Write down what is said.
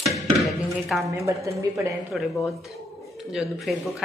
लगेंगे काम में। बर्तन भी पड़े हैं थोड़े बहुत जो दोपहर को।